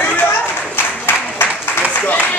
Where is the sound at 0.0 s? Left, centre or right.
Left.